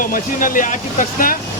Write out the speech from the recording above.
ಮಷೀನಲ್ಲಿ ಹಾಕಿದ ತಕ್ಷಣ.